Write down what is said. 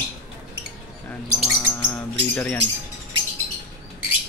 Yan, mga breeder yan.